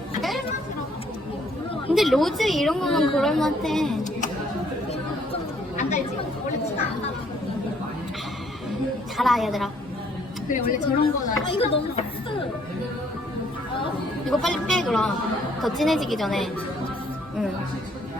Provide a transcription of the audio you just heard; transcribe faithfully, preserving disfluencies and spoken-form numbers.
근데 로즈 이런 거면 그럴만해. 안 달지? 원래 치가 안 달아. 달아, 얘들아. 그래, 원래 저런 거나. 아, 이거 너무 써. 이거 빨리 빼, 그럼. 더 진해지기 전에. 응.